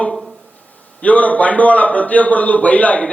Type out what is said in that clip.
ಇವರ ಬಂಡವಾಳ ಪ್ರತಿಯೊಬ್ಬರಲ್ಲೂ ಬಯಲಾಗಿದೆ.